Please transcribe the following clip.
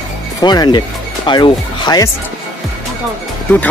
400 আৰু হায়েষ্ট?